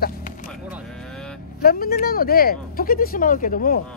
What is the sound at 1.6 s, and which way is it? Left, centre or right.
Speech, left.